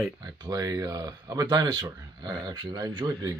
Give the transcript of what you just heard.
I play, I'm a dinosaur, actually, and I enjoy being